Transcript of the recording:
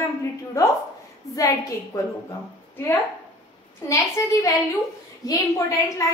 Amplitude of Z के equal होगा। Clear? Next है the value, ये इंपॉर्टेंट लाइन।